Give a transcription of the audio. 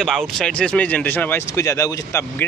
Outside से इसमें generation wise कोई ज़्यादा कुछ इतना अपग्रेड।